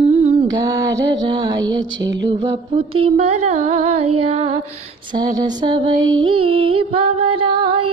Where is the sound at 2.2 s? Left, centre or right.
Centre.